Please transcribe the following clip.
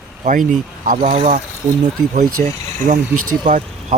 হয়নি, আবহাওয়া উন্নতি হয়েছে এবং বৃষ্টিপাত।